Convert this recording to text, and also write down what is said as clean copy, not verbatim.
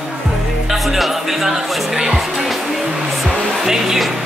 Udah ambilkan aku es krim. Thank you.